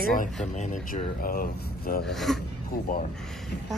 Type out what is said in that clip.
Like the manager of the pool bar.